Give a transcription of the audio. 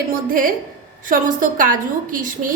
এর মধ্যে সমস্ত কাজু, কিশমিশ।